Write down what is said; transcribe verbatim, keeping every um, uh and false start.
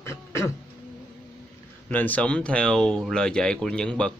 Nên sống theo lời dạy của những bậc.